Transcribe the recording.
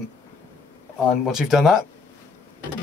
And once you've done that,